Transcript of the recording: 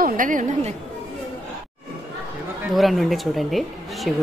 ఉండండి ఉండండి. దూరం నుండి చూడండి శివుడు.